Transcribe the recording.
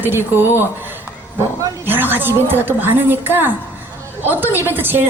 드리고 뭐 여러 가지 이벤트가 또 많으니까 어떤 이벤트 제일